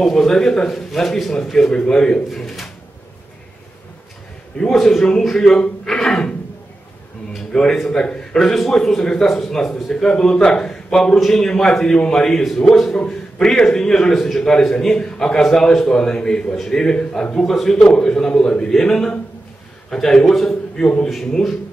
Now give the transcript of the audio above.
Нового Завета написано в первой главе. Иосиф же, муж ее, говорится так, Рождество Иисуса Христа с 18 стиха было так: по обручению матери его Марии с Иосифом, прежде нежели сочетались они, оказалось, что она имеет в чреве от Духа Святого. То есть она была беременна, хотя Иосиф, ее будущий муж,